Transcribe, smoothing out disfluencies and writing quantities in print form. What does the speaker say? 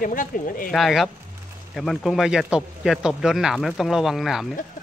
เดี๋ยวมันก็ถึงกันเอง ได้ครับ เดี๋ยวมันคงไปอย่าตบโดนหนามนะต้องระวังหนามเนี่ย